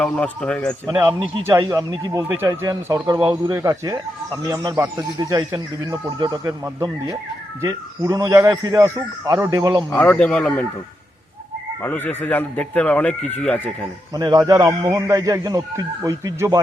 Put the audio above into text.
নষ্ট হয়ে গেছে। মানে আপনি কি বলতে চাইছেন সরকার বাহাদুরের কাছে, আপনি আপনার বার্তা দিতে চাইছেন বিভিন্ন পর্যটকের মাধ্যম দিয়ে যে পুরনো জায়গায় ফিরে আসুক, আরো ডেভেলপমেন্ট আরও ডেভেলপমেন্ট হোক, মানুষ এসে জান দেখতে পায় অনেক কিছুই আছে এখানে। মানে রাজা রামমোহন রায় যে একজন ঐতিহ্যবাহী।